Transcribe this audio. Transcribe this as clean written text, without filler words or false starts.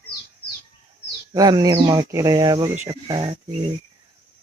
रान निर्माण केलं या बघू शकता ते.